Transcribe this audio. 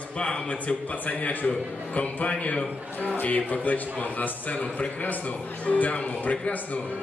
Розбавимо цю пацанячу компанію і покличемо на сцену прекрасну даму, прекрасну.